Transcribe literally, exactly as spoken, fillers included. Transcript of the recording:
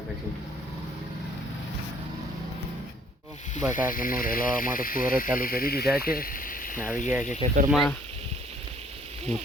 પછી બટાકાનું રેલવામાં તો ફુવારા ચાલુ કરી દીધા છે ને આવી ગયા છે ખેતરમાં.